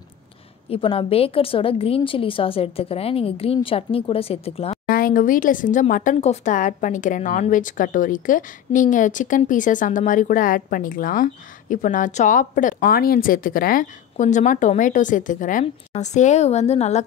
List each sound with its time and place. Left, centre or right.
0.7 s a woman's voice: left